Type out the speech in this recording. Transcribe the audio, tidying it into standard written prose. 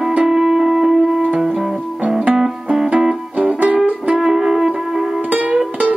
(no speech)